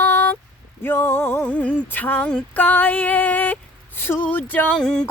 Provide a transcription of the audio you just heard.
영창가에 수정.